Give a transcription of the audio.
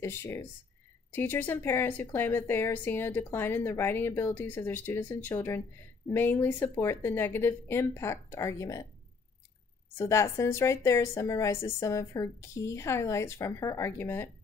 issues. Teachers and parents who claim that they are seeing a decline in the writing abilities of their students and children mainly support the negative impact argument. So that sentence right there summarizes some of her key highlights from her argument.